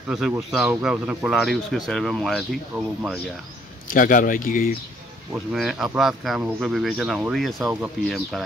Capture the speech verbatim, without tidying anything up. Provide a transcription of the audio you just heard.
उसे गुस्सा होकर उसने कुल्हाड़ी उसके सिर में मारी थी और वो मर गया। क्या कार्रवाई की गई? उसमें अपराध कायम होकर विवेचना हो रही है, सौ का पी एम करा।